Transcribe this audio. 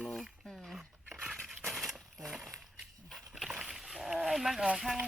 เอ้ยมันออกทาง